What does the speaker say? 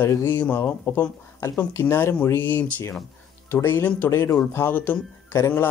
തഴുകുകയുമാവാം. ഒപ്പം അല്പം കിന്നാരം മൊഴിയുകയും ചെയ്യണം. തുടയിലും തുടയുടെ ഉൾഭാഗത്തും കരങ്ങളാൽ.